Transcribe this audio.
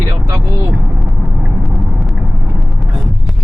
길이 없다고.